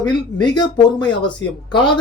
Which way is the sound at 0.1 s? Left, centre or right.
Centre.